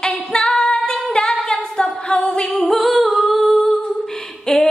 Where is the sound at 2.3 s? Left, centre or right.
Left.